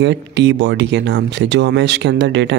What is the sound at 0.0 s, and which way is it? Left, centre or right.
Speech, right.